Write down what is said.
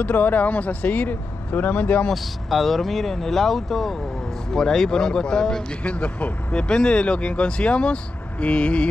Nosotros ahora vamos a seguir, seguramente vamos a dormir en el auto o por ahí, por un costado. Dependiendo. Depende de lo que consigamos. Y